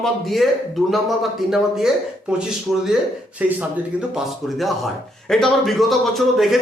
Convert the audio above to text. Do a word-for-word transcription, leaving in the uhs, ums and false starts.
দিয়ে দু নম্বর বা তিন নম্বর দিয়ে পঁচিশ করে দিয়ে সেই সাবজেক্ট কিন্তু পাস করে দেওয়া হয়। এটা আমার বিগত বছরও দেখে।